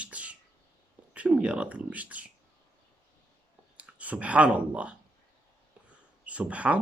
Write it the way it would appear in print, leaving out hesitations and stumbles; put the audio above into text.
Tüm yaratılmıştır. Subhanallah. Subhan.